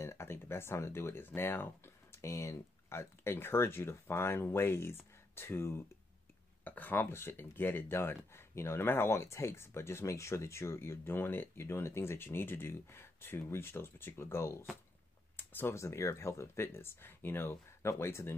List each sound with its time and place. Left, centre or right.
0.0 s speech: left
3.3 s speech: left
6.6 s speech: left